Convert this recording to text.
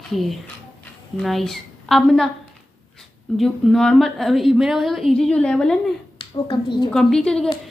ये नाइस। अब ना जो नॉर्मल मेरा मतलब इजी जो लेवल है ना वो कंप्लीट हो गया।